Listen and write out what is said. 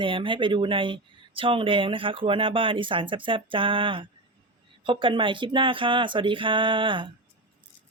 แหนมให้ไปดูในช่องแดงนะคะ ครัวหน้าบ้านอีสานแซ่บๆจ้า พบกันใหม่คลิปหน้าค่ะ สวัสดีค่ะ